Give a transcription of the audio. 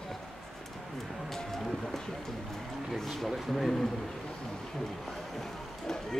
You can smell it from here.